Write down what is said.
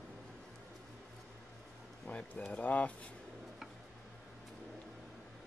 Wipe that off.